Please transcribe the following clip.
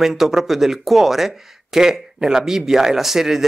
Proprio del cuore, che nella Bibbia è la sede